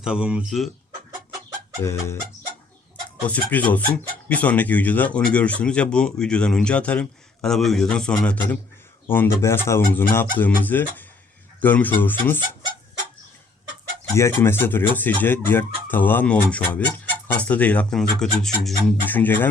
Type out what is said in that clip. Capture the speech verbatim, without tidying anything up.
Tavuğumuzu e, o sürpriz olsun. Bir sonraki videoda onu görürsünüz. Ya bu videodan önce atarım ya da bu videodan sonra atarım. Onu da beyaz tavuğumuzu ne yaptığımızı görmüş olursunuz. Diğer kümeste duruyor. Sizce diğer tavuğa ne olmuş olabilir? Hasta değil. Aklınıza kötü düşünce, düşünce gelmesin.